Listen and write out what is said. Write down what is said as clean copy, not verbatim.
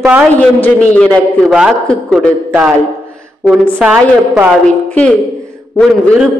என்று நீ எனக்கு வாக்கு கொடுத்தால் உன் சாயப்பாவிற்கு உன் விருப்ப.